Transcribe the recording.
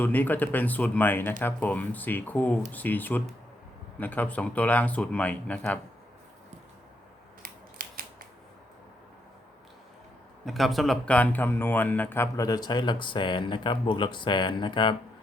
สูตรนี้ก็จะเป็นสูตรใหม่นะครับผม4คู่4ชุด นะครับ2ตัวล่างสูตรใหม่นะครับ สำหรับการคำนวณนะครับ เราจะใช้หลักแสนนะครับ บวกหลักแสนนะครับ